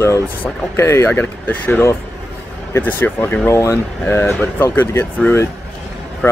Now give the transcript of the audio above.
So it was just like, okay, I gotta get this shit off, get this shit fucking rolling. But it felt good to get through it.